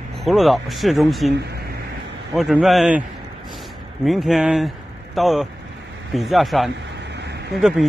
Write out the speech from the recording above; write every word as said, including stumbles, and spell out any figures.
葫芦岛市中心，我准备明天到笔架山，那个笔。